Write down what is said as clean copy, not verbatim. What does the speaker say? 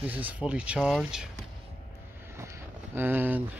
This is fully charged, and